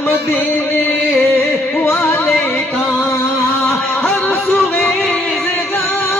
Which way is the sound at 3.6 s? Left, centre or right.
Left.